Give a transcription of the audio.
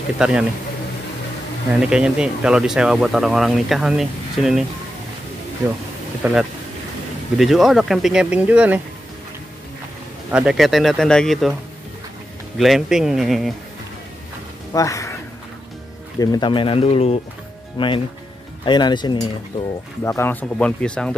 Sekitarnya nih. Nah, ini kayaknya nih kalau disewa buat orang-orang nikahan nih sini nih. Yuk, kita lihat. Gede juga. Oh, ada camping-camping juga nih. Ada kayak tenda-tenda gitu. Glamping nih. Wah, dia minta mainan dulu. Main. Ayo nah di sini. Tuh, belakang langsung kebun pisang tuh.